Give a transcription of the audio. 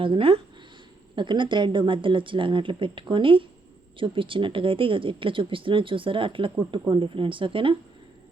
ఓకేనా? థ్రెడ్ మధ్యలో వచ్చేలాగా అట్లా పెట్టుకొని చూపించినట్టుగా అయితే ఇట్లా చూపిస్తున్నాను చూసారా, అట్లా కుట్టుకోండి ఫ్రెండ్స్, ఓకేనా?